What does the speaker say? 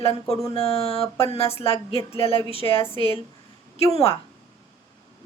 वडिलांकडून 50 लाख घेतलेला विषय असेल किंवा.